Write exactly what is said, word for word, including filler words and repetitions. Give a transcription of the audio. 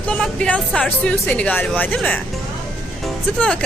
Zıplamak biraz sarsıyor seni galiba, değil mi? Zıpla bakalım.